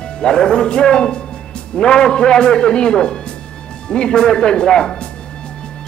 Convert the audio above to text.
La revolución no se ha detenido, ni se detendrá.